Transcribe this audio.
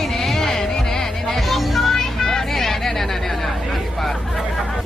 นี่แน่ นี่แน่ นี่แน่ นี่แน่ นี่แน่ นี่แน่ 50 บาท.